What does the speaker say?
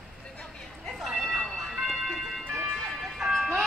那首很好玩。